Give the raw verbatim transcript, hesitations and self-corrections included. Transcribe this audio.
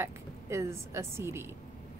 Is a C D.